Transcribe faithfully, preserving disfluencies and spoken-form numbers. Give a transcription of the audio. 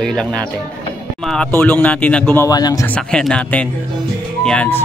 Tuloy lang natin. Makakatulong natin na gumawa ng sasakyan natin. Yan.